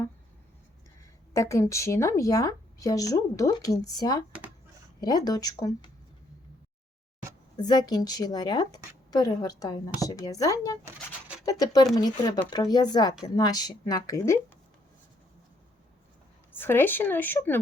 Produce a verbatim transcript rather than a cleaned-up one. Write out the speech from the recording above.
Таким чином я в'яжу до кінця рядочку. Закінчила ряд, перегортаю наше в'язання. Та тепер мені треба пров'язати наші накиди схрещеною, щоб не